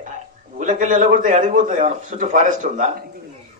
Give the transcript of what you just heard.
ఊళ్ళకెళ్ళి వెళ్ళగొడితే అడిగిపోతుంది. ఏమైనా చుట్టూ ఫారెస్ట్ ఉందా?